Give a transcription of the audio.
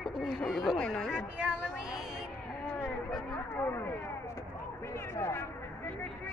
I'm waiting on you. Happy Halloween.